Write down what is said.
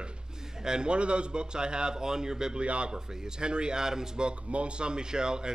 And one of those books I have on your bibliography is Henry Adams' book, Mont Saint-Michel and